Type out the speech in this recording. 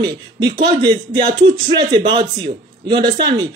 Me? Because they are too threat about you. You understand me?